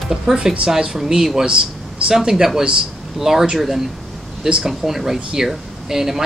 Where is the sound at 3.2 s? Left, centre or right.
Centre.